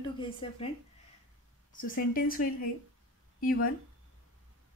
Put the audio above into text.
To घ्यायचं आहे friend. So sentence होईल हे इवन.